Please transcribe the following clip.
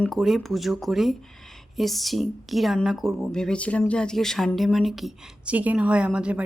করে পুজো করে এসছি, কি রান্না করব ভেবেছিলাম যে আজকে সানডে মানে কি চিকেন হয় আমাদের বাড়ি।